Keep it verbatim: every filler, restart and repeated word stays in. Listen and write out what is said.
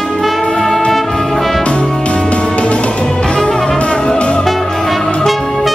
(no speech)